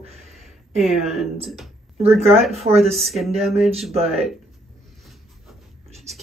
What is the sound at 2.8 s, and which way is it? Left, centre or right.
Speech, centre.